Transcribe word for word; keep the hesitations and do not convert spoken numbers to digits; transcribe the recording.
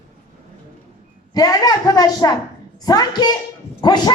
Değerli arkadaşlar, sanki koşa